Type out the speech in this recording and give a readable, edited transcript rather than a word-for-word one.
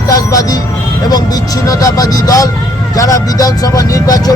সন্ত্রাসবাদী এবং বিচ্ছিন্নতাবাদী দল যারা বিধানসভা নির্বাচন।